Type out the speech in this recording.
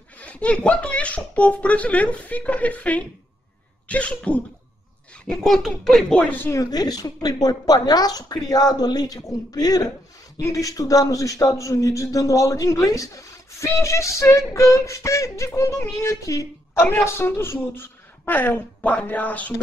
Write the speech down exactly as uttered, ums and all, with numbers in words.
Enquanto isso, o povo brasileiro fica refém disso tudo. Enquanto um playboyzinho desse, um playboy palhaço criado a leite com pera, indo estudar nos Estados Unidos e dando aula de inglês, finge ser gangster de condomínio aqui, ameaçando os outros. Mas é um palhaço.